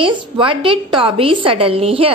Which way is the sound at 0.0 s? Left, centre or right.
Centre.